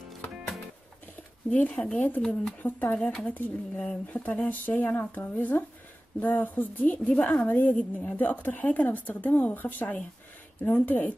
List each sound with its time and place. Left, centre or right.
1.5 s a woman's voice: left
3.7 s a woman's voice: left